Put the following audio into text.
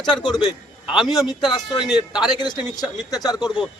করবে, আমিও মিথ্যার আশ্রয় নিয়ে তার এগেনস্টে মিথ্যাচার করব।